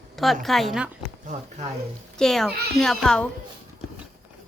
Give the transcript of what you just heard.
ทอดไข่เนาะ ทอดไข่ แจ่วเนื้อเผา